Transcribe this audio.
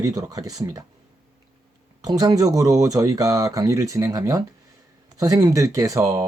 드리도록 하겠습니다. 통상적으로 저희가 강의를 진행하면 선생님들께서